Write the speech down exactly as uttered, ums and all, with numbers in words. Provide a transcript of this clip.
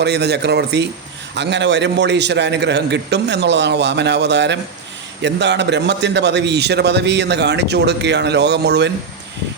പറയുന്ന ചക്രവർത്തി. അങ്ങനെ വരുമ്പോൾ ഈശ്വരാനുഗ്രഹം കിട്ടും എന്നുള്ളതാണ് വാമനാവതാരം. എന്താണ് ബ്രഹ്മത്തിന്റെ പദവി, ഈശ്വര പദവി എന്ന് കാണിച്ചു കൊടുക്കുകയാണ് ലോകം മുഴുവൻ.